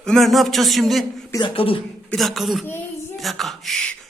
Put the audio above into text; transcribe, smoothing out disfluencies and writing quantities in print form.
Ömer, ne yapacağız şimdi? Bir dakika dur. Bir dakika dur. Bir dakika. Şşş.